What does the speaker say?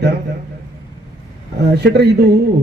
ಶೆಟ್ರೆ, ಇದು.